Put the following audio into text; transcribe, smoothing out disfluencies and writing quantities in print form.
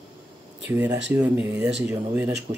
¿Qué hubiera sido de mi vida si yo no hubiera escuchado?